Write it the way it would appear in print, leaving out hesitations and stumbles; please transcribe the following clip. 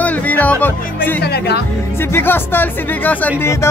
Tol, si Bicos, tol, si Bicos andito.